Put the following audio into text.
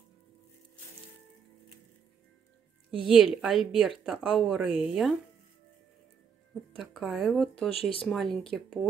Ель Альберта Аурея. Вот такая вот, тоже есть маленькие